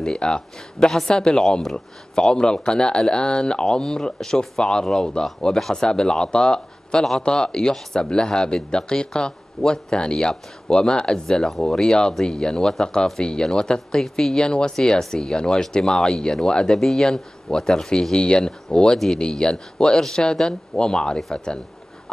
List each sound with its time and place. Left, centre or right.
0.0 s speech: centre